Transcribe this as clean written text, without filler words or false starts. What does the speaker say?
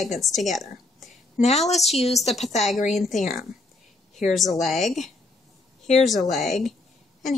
Segments together. Now let's use the Pythagorean theorem. Here's a leg, here's a leg, and